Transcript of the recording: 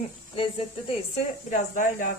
Lezzetli değilse biraz daha ilave.